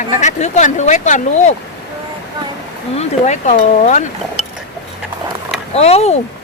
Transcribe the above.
นะคะ ถือก่อนถือไว้ก่อนลูก ถือไว้ก่อน โอ้